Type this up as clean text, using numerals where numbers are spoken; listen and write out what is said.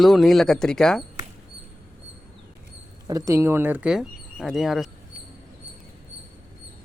நீல கத்திரிக்காய். அடுத்து இங்கே ஒன்று இருக்குது, அதையும்.